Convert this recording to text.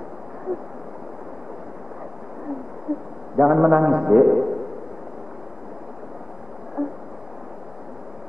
Jangan menangis, Dek.